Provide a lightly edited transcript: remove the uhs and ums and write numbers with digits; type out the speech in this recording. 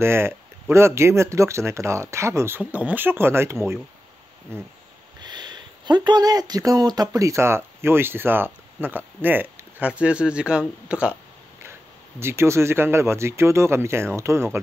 俺はゲームやってるわけじゃないから、多分そんな面白くはないと思うよ。うん。本当はね、時間をたっぷりさ、用意してさ、なんかね、撮影する時間とか、実況する時間があれば実況動画みたいなのを撮るのが